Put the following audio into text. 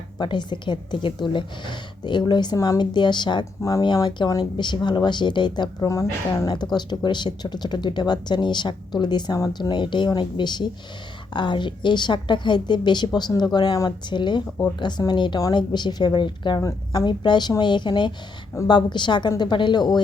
পাঠাইছে ক্ষেত থেকে তুলে। তো এগুলো হচ্ছে মামির দেওয়া শাক। মামি আমাকে অনেক বেশি ভালোবাসে, এটাই তার প্রমাণ। কারণ এত কষ্ট করে সে ছোট ছোট দুইটা বাচ্চা নিয়ে শাক তুলে দিয়েছে আমার জন্য, এটাই অনেক বেশি। আর এই শাকটা খাইতে বেশি পছন্দ করে আমার ছেলে, ওর কাছে মানে এটা অনেক বেশি ফেভারিট। কারণ আমি প্রায় সময় এখানে বাবুকে শাক আনতে পাঠাইলে ও।